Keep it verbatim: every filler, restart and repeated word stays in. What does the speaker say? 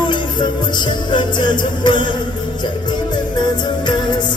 ให้ฟังว่าฉันรักเธอทุกวันจากนี้นานๆเท่านาน。